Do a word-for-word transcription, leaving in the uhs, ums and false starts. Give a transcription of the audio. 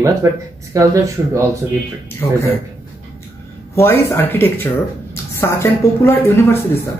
Much, but sculpture should also be preserved. Why is architecture such an popular university subject?